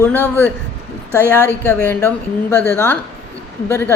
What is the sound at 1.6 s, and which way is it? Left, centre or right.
A woman's voice, centre.